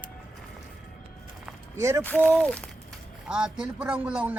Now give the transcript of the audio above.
ఎరుపు తెలుపు రంగులో ఉన్న.